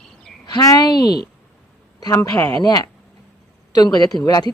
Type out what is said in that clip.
ให้ ทำแผลเนี่ย จนกว่าจะถึงเวลาที่